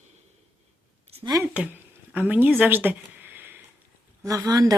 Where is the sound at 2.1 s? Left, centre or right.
Right.